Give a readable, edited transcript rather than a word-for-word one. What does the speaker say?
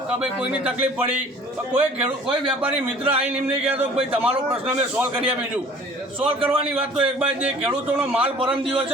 કે ભાઈ કોઈની તકલીફ પડી, કોઈ ખેડૂત, કોઈ વેપારી મિત્ર આવીને એમને કહેતો કે ભાઈ, તમારો પ્રશ્ન મેં સોલ્વ કરી આપીશું. સોલ્વ કરવાની વાત તો એક બાજુ, જે ખેડૂતોનો માલ પરમ દિવસે.